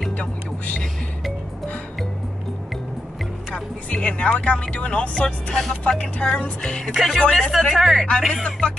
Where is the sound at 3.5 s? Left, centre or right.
Left.